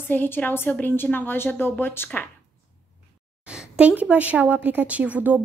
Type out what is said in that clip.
Você retirar o seu brinde na loja do Boticário. Tem que baixar o aplicativo do